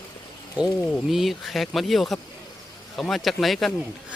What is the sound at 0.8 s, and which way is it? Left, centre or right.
Speech, centre.